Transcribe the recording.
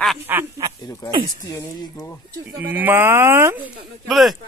It look like it's staying here you go. Man. Look.